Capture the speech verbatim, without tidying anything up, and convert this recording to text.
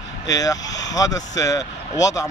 حدث وضع.